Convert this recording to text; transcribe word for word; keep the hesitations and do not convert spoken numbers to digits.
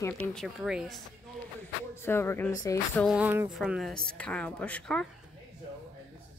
Championship race. So we're gonna say so long from this Kyle Busch car.